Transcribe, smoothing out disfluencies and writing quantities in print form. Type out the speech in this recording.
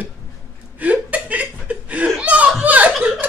Mom, what?